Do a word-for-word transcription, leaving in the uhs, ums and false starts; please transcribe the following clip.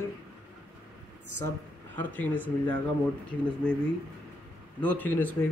सब हर थिकनेस मिल जाएगा, मोटी थिकनेस में भी, लो थिकनेस में।